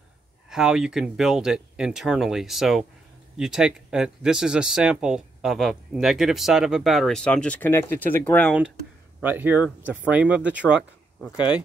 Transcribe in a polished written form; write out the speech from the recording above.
how you can build it internally. So you take, this is a sample of a negative side of a battery. So I'm just connected to the ground right here, the frame of the truck, okay?